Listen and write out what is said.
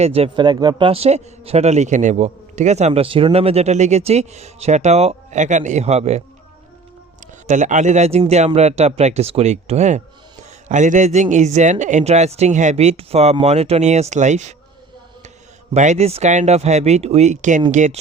যে প্যারাগ্রাফটা আসে সেটা লিখে নেব, ঠিক আছে? আমরা শিরোনামে যেটা লিখেছি সেটাও এখানেই হবে। তাহলে আর্লি রাইজিং দিয়ে আমরা একটা প্র্যাকটিস করি একটু, হ্যাঁ। Early rising is an interesting habit for monotonous life. By this kind of habit, we can get